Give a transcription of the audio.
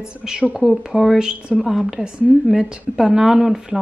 Schoko-Porridge zum Abendessen mit Banane und Pflaumen.